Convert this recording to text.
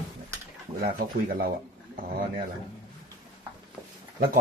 เวลาเขาคุยกับเราอ่ะอ๋อเนี่ยเหรอ แล้วก่อน